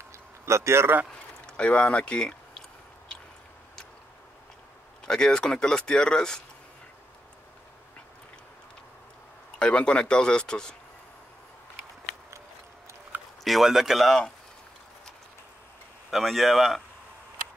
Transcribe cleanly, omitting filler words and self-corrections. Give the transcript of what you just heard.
La tierra, ahí van aquí. Hay que desconectar las tierras. Ahí van conectados estos. Igual de aquel lado. También lleva.